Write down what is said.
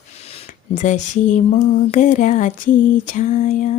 जशी मोगऱ्याची छाया.